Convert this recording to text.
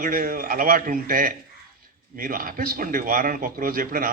అలవాటు ఉంటే మీరు ఆపేసుకోండి. వారానికి ఒక్కరోజు ఎప్పుడైనా.